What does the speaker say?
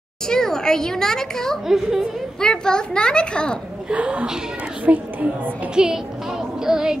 Too. Are you Nanako? Mm-hmm. We're both Nanako. Everything. Okay.